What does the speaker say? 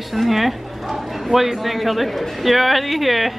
Here. What do you think, Hildy? You're already here.